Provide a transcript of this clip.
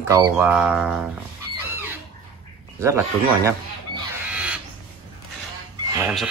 Cầu và rất là cứng rồi nhá. Và em sẽ.